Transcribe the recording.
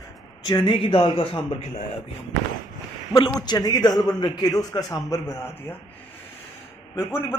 चने की दाल का सांभर खिलाया अभी हमको, मतलब वो चने की दाल बन रखी है तो उसका सांभर बना दिया। मेरे को नहीं पता।